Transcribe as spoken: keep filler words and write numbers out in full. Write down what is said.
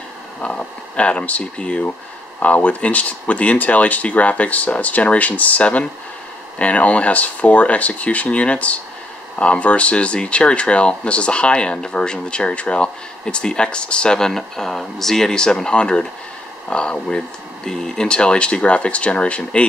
Uh, Atom C P U uh, with, with the Intel H D graphics. Uh, it's generation seven, and it only has four execution units, um, versus the Cherry Trail. This is the high-end version of the Cherry Trail. It's the X seven uh, Z eighty-seven hundred uh, with the Intel H D graphics generation eight.